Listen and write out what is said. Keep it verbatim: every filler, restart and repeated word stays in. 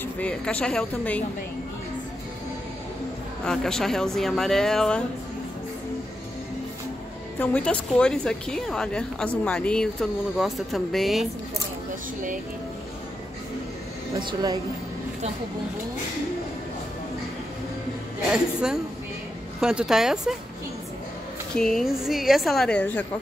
Ver. Cacharel também. Também, isso. A cacharelzinha amarela. Então, muitas cores aqui, olha, azul marinho, que todo mundo gosta também. Assim também, o West Leg. West Leg. Tampo bumbum. Essa. Quanto tá essa? quinze. quinze. E essa laranja, qual